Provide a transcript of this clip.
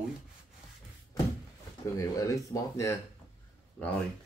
Thương hiệu Elite Sport nha. Rồi.